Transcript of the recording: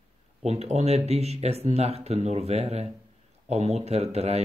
Und ohne dich es Nacht nur wäre, o Mutter drei.